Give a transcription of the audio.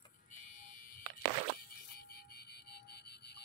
(no speech)